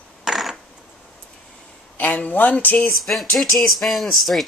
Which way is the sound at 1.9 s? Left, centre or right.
Left.